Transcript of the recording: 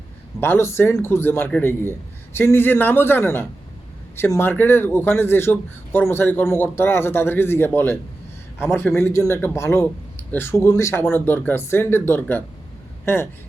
ভালো সেন্ট খুঁজে মার্কেটে গিয়ে, সে নিজের নামও জানে না। সে মার্কেটের ওখানে যেসব কর্মচারী কর্মকর্তারা আছে তাদেরকে জিজ্ঞেস বলে, আমার ফ্যামিলির জন্য একটা ভালো সুগন্ধি সাবানের দরকার, সেন্টের দরকার। হ্যাঁ।